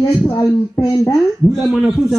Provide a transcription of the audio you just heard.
Yesu alimpenda. Yule mwanafunzi.